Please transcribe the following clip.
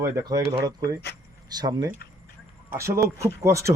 ভাই দেখা হয়ে গেল হঠাৎ করে সামনে। আসলেও খুব কষ্ট।